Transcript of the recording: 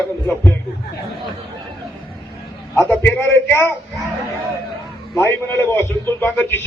प्यायलो. आता पेणार आहेत का? नाही म्हणाले बाबा. संतोष बांगरची.